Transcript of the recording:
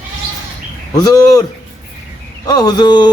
হুজুর, ও হুজুর।